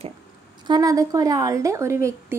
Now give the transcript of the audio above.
കാരണം അതൊക്കെ ഒരാളുടെ ഒരു വ്യക്തി.